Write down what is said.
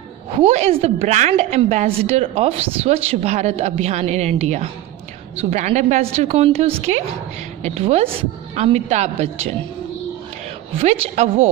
Who is the brand ambassador of Swachh Bharat Abhiyan in India? So brand ambassador कौन थे उसके? It was Amitabh Bachchan. Which award